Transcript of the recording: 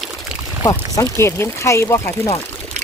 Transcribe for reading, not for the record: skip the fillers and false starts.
ค่ะสังเกตเห็นไข่บ่ค่ะพี่น้อง